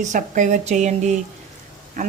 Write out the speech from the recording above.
Subscriber చేయండి.